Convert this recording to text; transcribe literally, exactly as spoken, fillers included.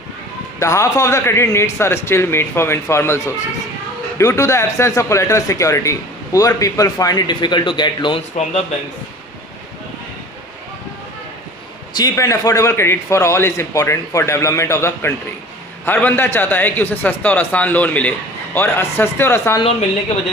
The half of the credit needs are still met from informal sources. Due to the absence of collateral security, poor people find it difficult to get loans from the banks. Cheap and affordable credit for all is important for development of the country. हर बंदा चाहता है कि उसे सस्ता और आसान loan मिले और सस्ते और आसान लोन मिलने के वजह।